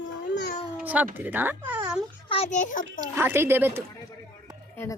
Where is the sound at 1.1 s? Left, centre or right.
Centre.